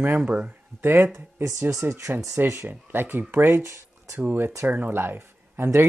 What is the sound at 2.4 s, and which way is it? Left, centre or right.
Speech, right.